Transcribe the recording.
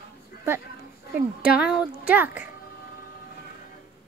But you're Donald Duck.